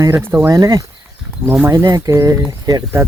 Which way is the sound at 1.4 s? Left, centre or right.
Right.